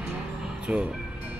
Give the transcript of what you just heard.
To.